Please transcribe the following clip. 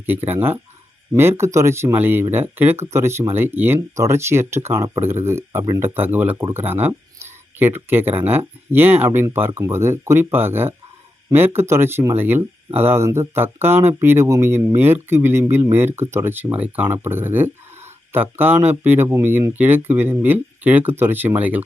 கேட்குறாங்க. மேற்கு தொடர்ச்சி மலையை விட கிழக்கு தொடர்ச்சி மலை ஏன் தொடர்ச்சியற்று காணப்படுகிறது அப்படின்ற தகவலை கொடுக்குறாங்க, கேட்குறாங்க. ஏன் அப்படின்னு பார்க்கும்போது, குறிப்பாக மேற்கு தொடர்ச்சி மலையில், அதாவது தக்கான பீடபூமியின் மேற்கு விளிம்பில் மேற்கு தொடர்ச்சி மலை காணப்படுகிறது. தக்கான பீடபூமியின் கிழக்கு விளிம்பில் கிழக்கு தொடர்ச்சி மலைகள்.